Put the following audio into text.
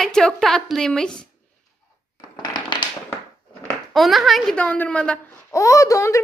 Çok tatlıymış. Ona hangi dondurmada? Oo, dondurma.